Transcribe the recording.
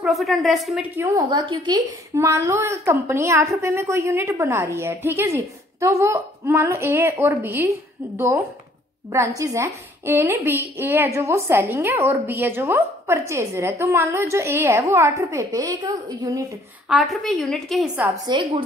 Profit under estimate क्यों होगा? क्योंकि मान लो कंपनी 8 रुपए में कोई यूनिट बना रही है, ठीक है जी, तो वो मान लो ए और बी दो ब्रांचेज हैं, ए ने बी, ए है जो वो सेलिंग है और बी है जो वो परचेजर है। तो मान लो जो ए है वो 8 रुपए पे एक यूनिट, 8 रुपए यूनिट के हिसाब से गुड्स।